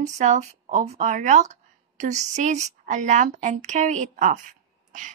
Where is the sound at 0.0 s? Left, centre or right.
Right.